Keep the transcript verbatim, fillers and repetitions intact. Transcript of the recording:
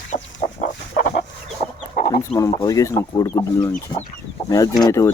Friends, మనం పొదిగేసిన కోడిగుడ్ల నుంచి maximum అయితే.